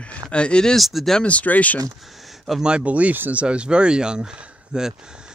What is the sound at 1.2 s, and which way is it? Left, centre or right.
Speech, left.